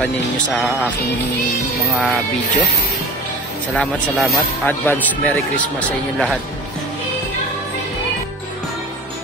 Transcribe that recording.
Ninyo sa aking mga video. Salamat, salamat. Advance Merry Christmas sa inyong lahat.